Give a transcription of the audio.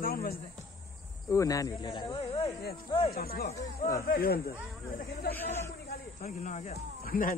ऊ नानीहरूले लिएर आएको। यो अन्त।